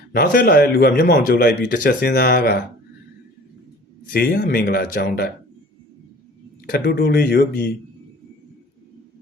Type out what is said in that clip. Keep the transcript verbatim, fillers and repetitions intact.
နောက်ဆက်လာတဲ့လူကမျက်မှောင်ကျုပ်လိုက်ပြီးတစ်ချက်စဉ်းစားကဇေယမင်္ဂလာကျောင်းတိုက်ခပ်တိုးတိုးလေးရွတ်ပြီး။